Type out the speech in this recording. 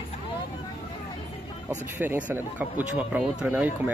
Nossa, a diferença, né, do capô de uma pra outra, né? Olha como é.